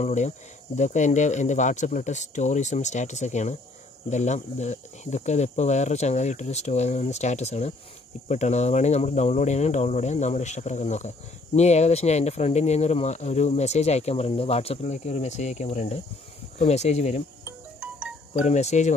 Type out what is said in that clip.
Download ചെയ്യാം. ഇതൊക്കെ എന്റെ വാട്സപ്പിലിട്ട സ്റ്റോറീസും സ്റ്റാറ്റസൊക്കെയാണ് ഇതെല്ലാം. ഇതൊക്കെ ഇതിപ്പോൾ വേറൊരു ചങ്ങാതി ഇട്ടൊരു സ്റ്റാറ്റസാണ് ഇപ്പോൾ ഇട്ടാണ്. അത് വേണമെങ്കിൽ നമുക്ക് ഡൗൺലോഡ് ചെയ്യണമെങ്കിൽ ഡൗൺലോഡ് ചെയ്യാം, നമ്മുടെ ഇഷ്ടപ്രകാരം നോക്കാം. ഇനി ഏകദേശം ഞാൻ എന്റെ ഫ്രണ്ടിൽ നിന്നൊരു മെസ്സേജ് അയക്കാൻ പറയുന്നുണ്ട്, വാട്സപ്പിലേക്ക് ഒരു മെസ്സേജ് അയക്കാൻ പറയുന്നുണ്ട്. ഇപ്പോൾ മെസ്സേജ് വരും. ഇപ്പോൾ ഒരു മെസ്സേജ്.